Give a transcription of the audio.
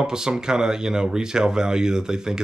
Up with some kind of, you know, retail value that they think